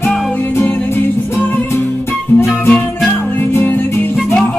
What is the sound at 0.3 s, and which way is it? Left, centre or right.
Music, left.